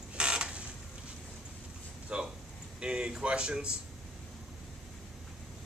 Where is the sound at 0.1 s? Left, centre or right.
Centre.